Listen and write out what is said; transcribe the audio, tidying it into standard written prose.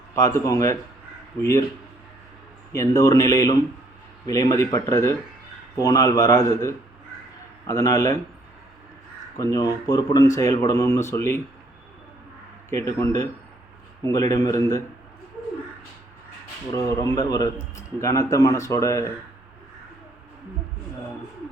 பார்த்துக்கோங்க. உயிர் எந்த ஒரு நிலையிலும் விலை மதிப்பற்றது, போனால் வராதது. அதனால் கொஞ்சம் பொறுப்புடன் செயல்படணும்னு சொல்லி கேட்டுக்கொண்டு உங்களிடமிருந்து ஒரு ரொம்ப ஒரு கனத்த மனசோட.